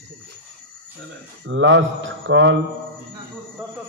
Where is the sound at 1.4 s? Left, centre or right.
Right.